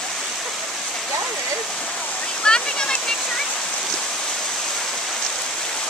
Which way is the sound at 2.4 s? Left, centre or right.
Centre.